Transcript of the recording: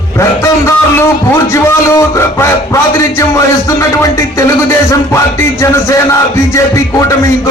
పెత్తందారులు, బూర్జువాలు ప్రాతినిధ్యం వహిస్తున్నటువంటి Telugu Desam party, Janasena, BJP కూటమి.